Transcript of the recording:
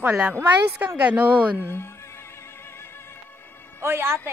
Ko lang. Umayos kang ganun. Oy, ate.